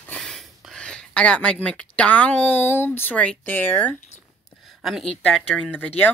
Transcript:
I got my McDonald's right there. I'm gonna eat that during the video.